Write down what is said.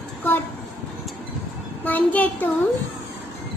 மஞ்சத்தூள்.